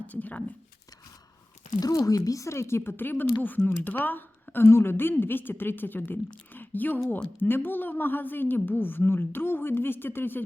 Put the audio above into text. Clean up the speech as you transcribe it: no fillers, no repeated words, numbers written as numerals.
Грамів. Другий бісер, який потрібен був, 02, 01 231. Його не було в магазині, був 02 231.